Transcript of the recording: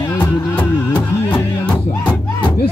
Always remember you're here on the other side. This